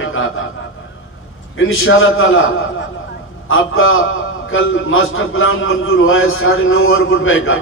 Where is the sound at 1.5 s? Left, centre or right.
Left.